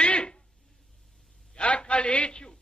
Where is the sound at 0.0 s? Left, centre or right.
Left.